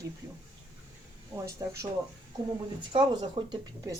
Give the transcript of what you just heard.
Ось так що, кому буде цікаво, заходьте, підписуйтесь.